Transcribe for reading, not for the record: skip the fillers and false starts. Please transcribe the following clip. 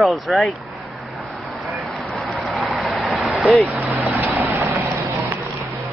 Right? Hey.